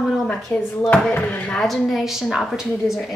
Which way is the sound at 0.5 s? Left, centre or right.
Left.